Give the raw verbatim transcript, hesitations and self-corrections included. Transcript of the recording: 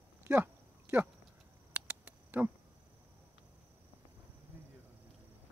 Ja, ja. Kom.